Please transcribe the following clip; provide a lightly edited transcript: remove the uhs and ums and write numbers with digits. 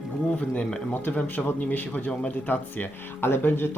Głównym motywem przewodnim, jeśli chodzi o medytację, ale będzie to